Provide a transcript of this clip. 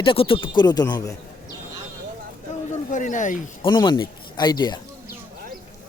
এটা কতটুকু করে ওজন হবে? ওজন করি নাই। অনুমানিক আইডিয়া।